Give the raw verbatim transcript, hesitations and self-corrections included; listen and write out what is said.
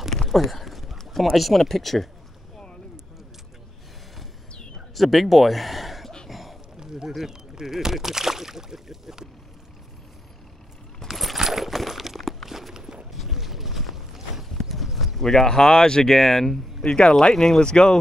Come on, I just want a picture. He's a big boy. We got Haj again. You got a lightning, let's go.